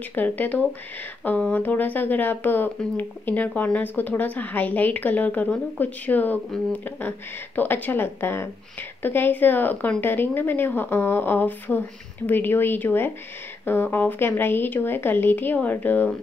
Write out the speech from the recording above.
करते तो थोड़ा सा अगर आप इनर कॉर्नर्स को थोड़ा सा हाईलाइट कलर करो ना कुछ तो अच्छा लगता है। तो गाइस कॉन्टरिंग ना मैंने ऑफ वीडियो ही जो है ऑफ कैमरा ही जो है कर ली थी और।